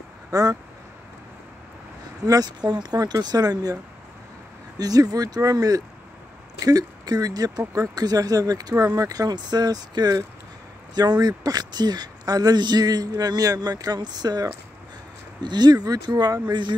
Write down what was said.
Hein? Là, je prends tout ça, Lamia. Je veux toi, mais que veut dire pourquoi que j'arrive avec toi, ma grande sœur, que j'ai envie de partir à l'Algérie, Lamia, ma grande sœur. Je veux toi, mais je